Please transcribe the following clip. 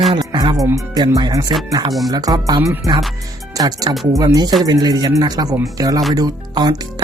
นะครับผมเปลี่ยนใหม่ทั้งเซตนะครับผมแล้วก็ปั๊มนะครับจากจับหูแบบนี้ก็จะเป็นเรเดียนนะครับผมเดี๋ยวเราไปดูตอนติด